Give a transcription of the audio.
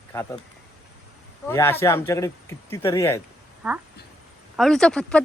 खातात. हे असे आमच्याकडे कितीतरी आहेत. हा, अळूचा फतफत.